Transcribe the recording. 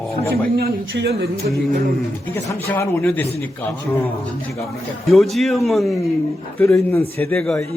36년, 6, 7년 되는 거지. 이게 35년 됐으니까 진지가 그러니까. 요즘은 들어있는 세대가.